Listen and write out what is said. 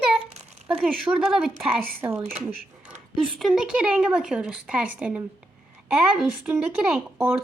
Bakın şurada da bir ters oluşmuş. Üstündeki renge bakıyoruz terstenin. Eğer üstündeki renk orta